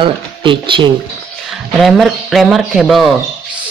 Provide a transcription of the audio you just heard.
Teaching. Remarkable.